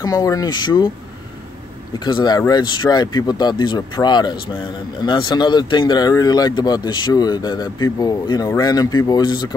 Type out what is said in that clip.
Come out with a new shoe because of that red stripe. People thought these were Pradas, man. And that's another thing that I really liked about this shoe, that people, you know, random people always used to come.